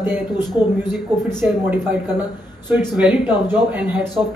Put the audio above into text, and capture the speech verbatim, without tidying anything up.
हैं तो उसको म्यूजिक को फिर से मॉडिफाइड करना। So it's very tough job and hats off.